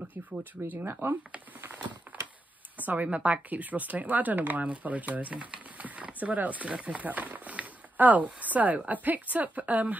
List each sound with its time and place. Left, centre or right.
0.1 s a woman's voice: right
2.1 s a sound: right
2.8 s a woman's voice: right
3.1 s speech: right
5.8 s a sound: right
8.8 s a woman's voice: right